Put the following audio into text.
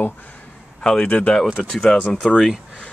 How they did that with the 2003.